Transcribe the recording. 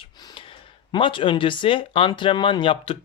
Maç öncesi antrenman yaptık.